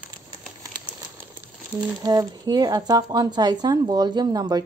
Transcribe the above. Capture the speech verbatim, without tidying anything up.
We have here Attack on Titan volume number